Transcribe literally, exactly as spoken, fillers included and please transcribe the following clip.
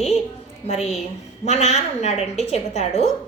మరి మా నాన్న ఉన్నాడండి, చెబుతాడు.